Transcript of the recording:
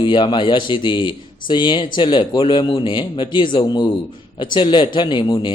ယူရာမှရရှိသည့် စာရင်းအချက်အလက်ကွဲလွဲမှုနှင့် မပြည့်စုံမှု၊ အချက်အလက်ထပ်နေမှုနှင့်။